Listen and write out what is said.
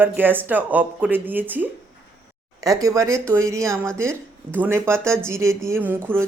গ্যাসটা অফ করে দিয়েছি। একেবারে তৈরি আমাদের ধনেপাতা জিরে দিয়ে মুখরোচক।